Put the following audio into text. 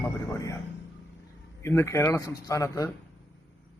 പരിപാടിയാണ്. ഇന്ന് കേരള സംസ്ഥാനത്ത്.